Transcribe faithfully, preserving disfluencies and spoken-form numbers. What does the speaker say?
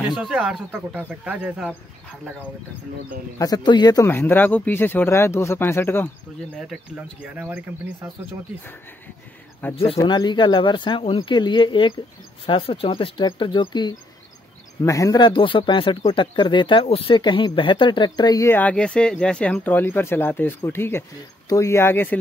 छह सौ से आठ सौ तक उठा सकता है, जैसा आप हर लगाओगे तब। अच्छा, तो ये तो महिंद्रा को पीछे छोड़ रहा है दो सौ पैंसठ को। तो ये नया ट्रैक्टर लॉन्च किया ना हमारी कंपनी सात सौ चौंतीस। जो सोनालिका लवर्स हैं उनके लिए एक सात सौ चौंतीस ट्रैक्टर जो कि महिंद्रा दो सौ पैंसठ को टक्कर देता है, उससे कहीं बेहतर ट्रैक्टर है ये। आगे से जैसे हम ट्रॉली पर चलाते हैं इसको, ठीक है, तो ये आगे से।